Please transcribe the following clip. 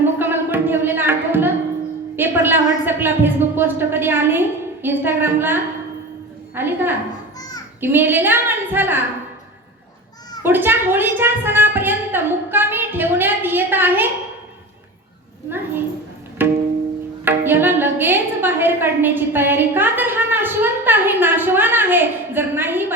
मुक्कामाला कोण ठेवलेलं आठवलं? पेपरला, व्हॉट्सअपला, फेसबुक पोस्ट कधी आली? इंस्टाग्रामला आली का की मेलेल्या माणसाला पुढच्या होळीच्या सणापर्यंत मुक्कामी ठेवण्यात येत आहे? नाही. याला लगेच बाहेर काढण्याची तयारी. का तर हा नाशवंत आहे, नाशवान आहे. जर नाही.